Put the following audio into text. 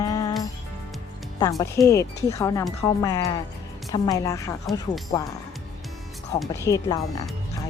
ต่างประเทศที่เขานำเข้ามาทำไมราคาเขาถูกกว่า ของประเทศเรานะคะ